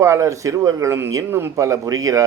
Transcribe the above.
பாலர் சிறுவர்களும் இன்னும் பல புரிகிறார்.